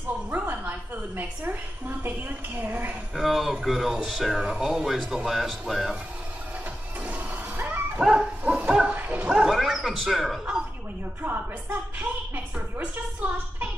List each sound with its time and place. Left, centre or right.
0.3 s a woman's voice: right
3.2 s speech: centre
7.1 s dog: right
8.0 s bow-wow: centre
9.3 s bow-wow: centre
11.2 s a woman's voice: right
12.5 s a sound: right